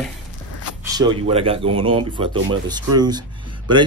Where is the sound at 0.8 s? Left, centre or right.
Centre.